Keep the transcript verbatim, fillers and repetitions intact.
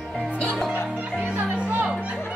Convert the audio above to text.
Lisa, let's go!